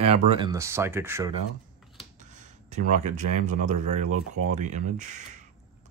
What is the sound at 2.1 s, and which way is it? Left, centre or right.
Speech, right.